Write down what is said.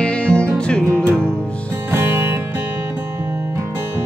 To lose.